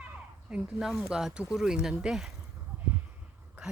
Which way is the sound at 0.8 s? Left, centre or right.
Centre.